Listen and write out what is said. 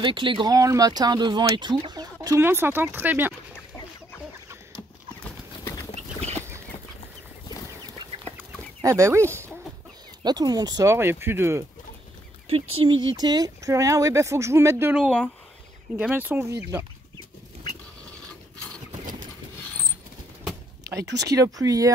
Avec les grands le matin devant et tout. Tout le monde s'entend très bien. Eh ben oui. Là, tout le monde sort. Il n'y a plus de timidité, plus rien. Oui, ben faut que je vous mette de l'eau. Hein. Les gamelles sont vides là. Avec tout ce qu'il a plu hier.